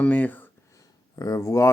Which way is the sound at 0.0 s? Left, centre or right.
Left.